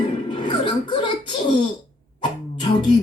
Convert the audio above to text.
그럼 그렇지. 저기.